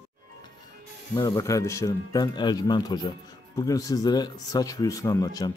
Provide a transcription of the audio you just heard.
Merhaba kardeşlerim, ben Ercüment Hoca. Bugün sizlere saç büyüsünü anlatacağım.